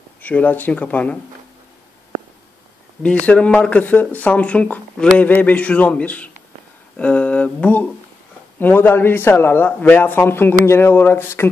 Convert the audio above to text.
Şöyle açayım kapağını. Bilgisayarın markası Samsung RV511. Bu model bilgisayarlarda veya Samsung'un genel olarak sıkıntı